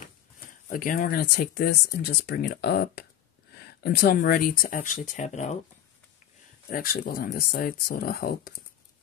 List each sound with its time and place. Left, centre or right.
0.7 s speech: left
6.7 s speech: left